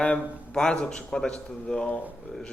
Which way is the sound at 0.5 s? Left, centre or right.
Centre.